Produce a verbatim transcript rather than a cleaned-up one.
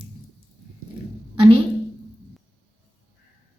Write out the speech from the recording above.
आणि.